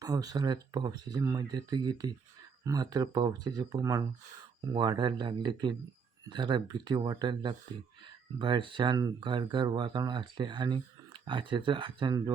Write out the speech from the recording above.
पावसाळ्यात पावसाची मजा तर येते, मात्र पावसाचे प्रमाण वाढायला लागले की जरा भीती वाटायला लागते. बाहेर शांत गारगार वातावरण असले आणि अशातच अचानक.